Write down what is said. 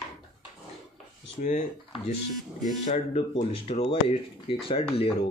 इसमें जिस एक साइड पॉलिस्टर होगा, एक साइड लेयर होगा।